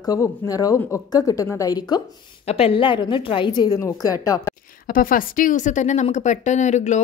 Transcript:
നിറവും ഒക്കെ കിട്ടുന്നതായിരിക്കും. അപ്പോൾ എല്ലാവരും ഒന്ന് ട്രൈ ചെയ്ത് നോക്കുക കേട്ടോ. അപ്പോൾ ഫസ്റ്റ് യൂസ് തന്നെ നമുക്ക് പെട്ടെന്ന് ഒരു ഗ്ലോ